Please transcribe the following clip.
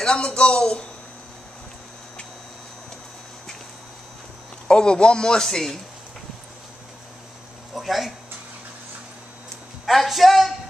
And I'm going to go over one more scene. Okay? Action!